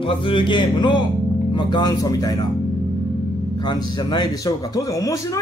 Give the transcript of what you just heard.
パズルゲームの、まあ、元祖みたいな感じじゃないでしょうか。当然面白